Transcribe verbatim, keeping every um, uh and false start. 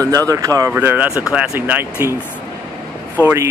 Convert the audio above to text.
Another car over there. That's a classic nineteen forty.